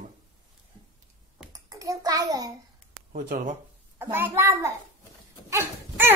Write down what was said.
Thôi cho nó.